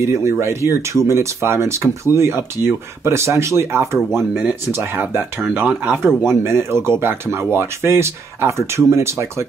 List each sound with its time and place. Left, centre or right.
0.0 s speech: right